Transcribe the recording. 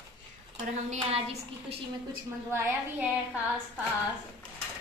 और हमने आज इसकी खुशी में कुछ मंगवाया भी है ख़ास ख़ास।